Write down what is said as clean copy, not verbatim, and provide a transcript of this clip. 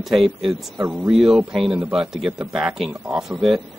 Tape, it's a real pain in the butt to get the backing off of it.